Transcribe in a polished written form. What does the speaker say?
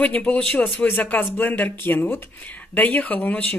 Сегодня получила свой заказ блендер Kenwood. Доехал он очень